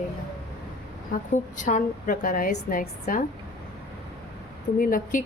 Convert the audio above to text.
हा खूप छान प्रकार आहे स्नॅक्सचा, तुम्ही नक्की.